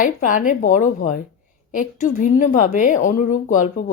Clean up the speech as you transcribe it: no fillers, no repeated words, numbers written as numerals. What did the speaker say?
প্রাণে বড় ভয়। একটু ভিন্নভাবে অনুরূপ গল্প।